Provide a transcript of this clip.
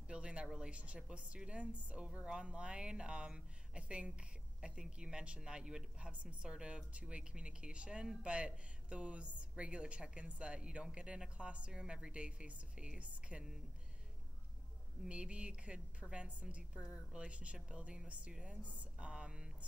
Building that relationship with students over online. I think you mentioned that you would have some sort of two-way communication, but those regular check-ins that you don't get in a classroom every day face-to-face can maybe could prevent some deeper relationship building with students.